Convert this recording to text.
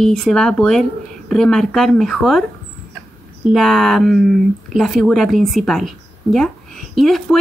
Y se va a poder remarcar mejor la figura principal, ¿ya? Y después